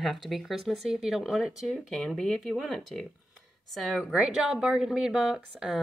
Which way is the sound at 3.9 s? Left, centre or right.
Centre.